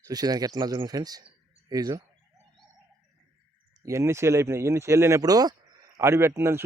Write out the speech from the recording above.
చూసేదానికి ఎట్లా చూడండి ఫ్రెండ్స్. ఈజు ఇవన్నీ సేల్ అయిపోయినాయి. ఇవన్నీ సేల్ అయినప్పుడు అడవి ఎట్టుందని.